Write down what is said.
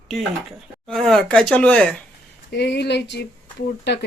ठीक आहे. हा, काय चालू आहे? हे इलायची पूड.